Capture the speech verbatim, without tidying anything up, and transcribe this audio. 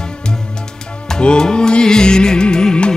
보이는.